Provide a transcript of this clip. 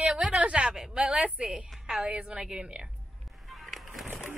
Window shopping, but let's see how it is when I get in there.